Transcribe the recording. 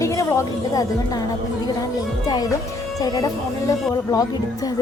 ഇങ്ങനെ വ്ളോഗ് ഇട്ടത് അതുകൊണ്ടാണ്. അപ്പോൾ വീഡിയോ ഇടാൻ ലേറ്റ് ആയതും ചേട്ടയുടെ ഫോണിൽ വ്ളോഗ് എടുത്തത്.